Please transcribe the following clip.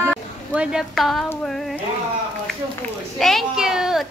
What the power. Thank you.